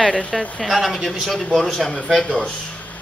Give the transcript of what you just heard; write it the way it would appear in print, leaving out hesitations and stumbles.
Έτσι. Κάναμε και εμείς ό,τι μπορούσαμε φέτος.